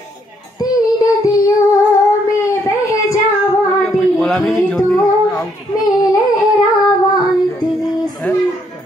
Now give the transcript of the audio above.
तेरी नदियों में बह जावां, तेरे खेतों में लहरावां, इतनी सी।